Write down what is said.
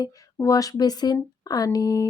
Wash basin आणि.